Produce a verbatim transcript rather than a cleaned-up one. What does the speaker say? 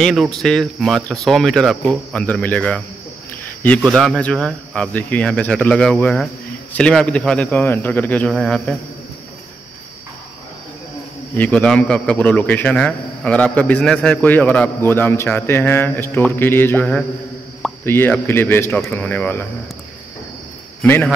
Main road से मात्र सौ मीटर आपको अंदर मिलेगा। ये गोदाम है जो है, आप देखिए यहाँ पे शटर लगा हुआ है। चलिए मैं आपको दिखा देता हूँ एंटर करके जो है यहाँ पे। ये गोदाम का आपका पूरा लोकेशन है। अगर आपका बिजनेस है कोई, अगर आप गोदाम चाहते हैं स्टोर के लिए जो है, तो ये आपके लिए बेस्ट ऑप्शन होने वाला है। मेन।